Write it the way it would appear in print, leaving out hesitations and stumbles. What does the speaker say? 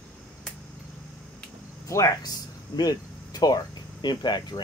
Flex mid-torque impact wrench.